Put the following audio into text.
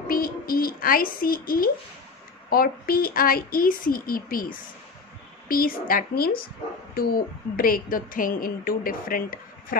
PEICE or PIECE, piece. Piece, that means to break the thing into different